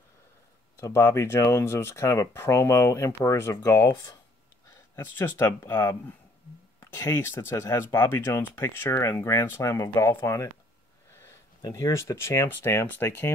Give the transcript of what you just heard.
So Bobby Jones, it was kind of a promo, Emperors of Golf. That's just a case that says has Bobby Jones' picture and Grand Slam of Golf on it. And here's the Champ stamps. They came